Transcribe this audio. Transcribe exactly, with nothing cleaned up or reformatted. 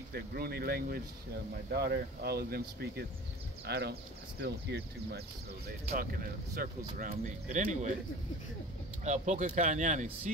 The Gruni language, uh, my daughter, all of them speak it. I don't still hear too much, so they talk in circles around me. But anyway, uh, Poka Kanyani, she.